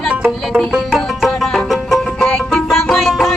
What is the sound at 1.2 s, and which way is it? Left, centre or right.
Music, centre.